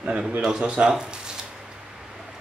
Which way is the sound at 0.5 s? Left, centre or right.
Right.